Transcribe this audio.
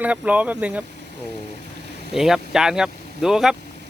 นะครับรอแป๊บหนึ่งครับโอ้ นี่ครับจานครับดูครับ